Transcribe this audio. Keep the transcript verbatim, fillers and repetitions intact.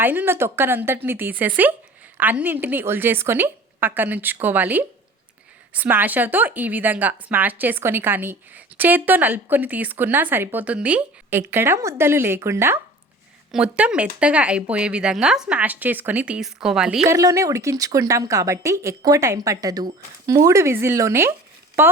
పైనున్న తొక్కనంతటిని తీసేసి అన్నింటినీ ఒలిచేసుకొని పక్కనుంచుకోవాలి. స్మాషర్తో ఈ విధంగా స్మాష్ చేసుకొని కానీ చేత్తో నలుపుకొని తీసుకున్నా సరిపోతుంది. ఎక్కడా ముద్దలు లేకుండా మొత్తం మెత్తగా అయిపోయే విధంగా స్మాష్ చేసుకొని తీసుకోవాలి. కుక్కర్లోనే ఉడికించుకుంటాం కాబట్టి ఎక్కువ టైం పట్టదు. మూడు విజిల్లోనే.